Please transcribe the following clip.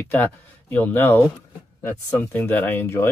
Like that, you'll know that's something that I enjoy.